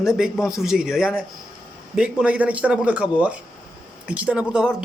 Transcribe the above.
De backbone switch'e gidiyor. Yani backbone'a giden iki tane burada kablo var. İki tane burada var.